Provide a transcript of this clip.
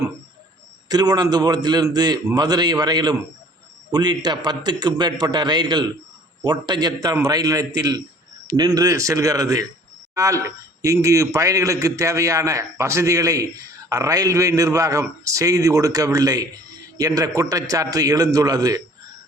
திருவனந்தபுரத்திலிருந்து மதுரை வரையிலும் உள்ளிட்ட 10க்கும் மேற்பட்ட ரயில்கள் ஒட்டன்சத்திரம் ரயில் நிலையத்தில் நின்று செல்கிறது. ஆனால் இங்கு பயணிகளுக்கு தேவையான வசதிகளை ரயில்வே நிர்வாகம் செய்து கொடுக்கவில்லை என்ற குற்றச்சாட்டு எழுந்துள்ளது.